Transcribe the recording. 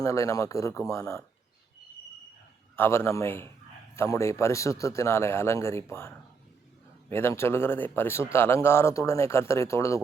நிலை நமக்கு இருக்குமானால் அவர் நம்மை தம்முடைய பரிசுத்தத்தினாலே அலங்கரிப்பார். வேதம் சொல்லுகிறதே, பரிசுத்த அலங்காரத்துடனே கர்த்தரை தொழுது.